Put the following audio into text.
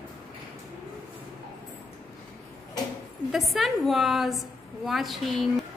The sun was watching.